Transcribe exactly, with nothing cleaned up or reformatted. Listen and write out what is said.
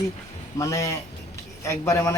মানে একবারে মানে।